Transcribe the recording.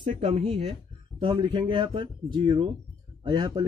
से कम ही है, तो हम लिखेंगे यहाँ पर 0 और यहाँ पर।